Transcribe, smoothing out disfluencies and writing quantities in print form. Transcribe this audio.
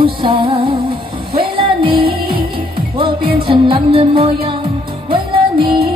上。为了你，我变成浪人模样；为了你。